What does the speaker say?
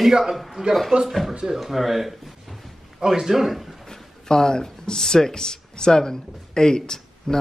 You got a puss pepper too. All right. Oh, he's doing it. 5, 6, 7, 8, 9.